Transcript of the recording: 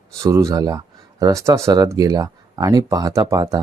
सुरू झाला. रस्ता सरत गेला आणि पाहता पाहता.